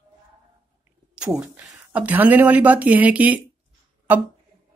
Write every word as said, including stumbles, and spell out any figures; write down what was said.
four. अब ध्यान देने वाली बात यह है कि अब।